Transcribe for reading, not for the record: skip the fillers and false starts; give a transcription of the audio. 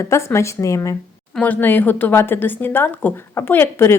Та смачними. Можна їх готувати до сніданку або як перекус.